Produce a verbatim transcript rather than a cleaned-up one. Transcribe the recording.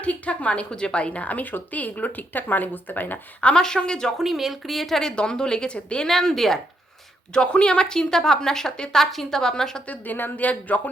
ঠিকঠাক মানে খুঁজে পাই না। আমি সত্যি এগুলো ঠিকঠাক মানে বুঝতে পারি না। আমার সঙ্গে যখনই মেল ক্রিয়েটারের দ্বন্দ্ব লেগেছে, দেন অ্যান্ড দেয়ার, যখনই আমার চিন্তা ভাবনার সাথে তার চিন্তা ভাবনার সাথে দেন অ্যান্ড দেয়ার যখন।